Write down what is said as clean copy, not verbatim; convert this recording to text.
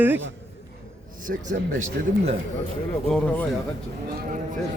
Dedik. 85 dedim de. Doğru.